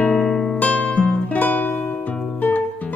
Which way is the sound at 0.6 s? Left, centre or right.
Left.